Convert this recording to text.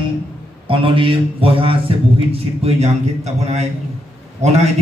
ᱚᱱᱚᱞᱤᱭᱟᱹ ᱵᱚᱭᱦᱟ ᱥᱮ ᱵᱩᱦᱤᱱ ᱥᱤᱨᱯᱟᱹᱭ ᱧᱟᱢ ᱠᱮᱫ ᱛᱟᱵᱚᱱᱟᱭ᱾ ᱚᱱᱟ ᱤᱫᱤ